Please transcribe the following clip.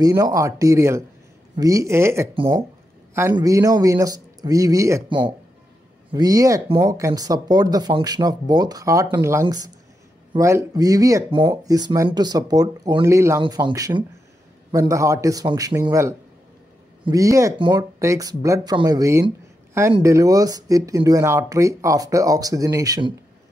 Veno-arterial VA ECMO and venovenous VV ECMO. VA ECMO can support the function of both heart and lungs, while VV ECMO is meant to support only lung function when the heart is functioning well. VA ECMO takes blood from a vein and delivers it into an artery after oxygenation.